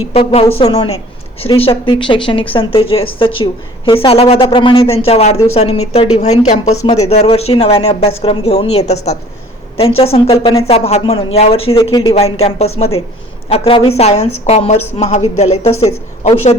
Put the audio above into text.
दीपक भाऊ सोनवणे, श्री शक्ती शैक्षणिक संस्थेचे सचिव, हे सालाबादाप्रमाणे त्यांच्या वाढदिवसानिमित्त डिव्हाइन कॅम्पसमध्ये दरवर्षी नव्याने अभ्यासक्रम घेऊन येत असतात. त्यांच्या संकल्पनेचा भाग म्हणून यावर्षी देखील डिव्हाइन कॅम्पसमध्ये 11वी सायन्स, कॉमर्स महाविद्यालय तसेच औषध.